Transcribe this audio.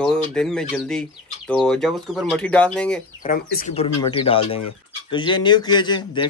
2 दिन में जल्दी। तो जब उसके ऊपर मट्टी डाल देंगे फिर हम इसके ऊपर भी मट्टी डाल देंगे। तो ये न्यू केज है, देख।